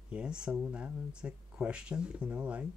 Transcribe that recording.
Yes, so now it's a question, you know, like.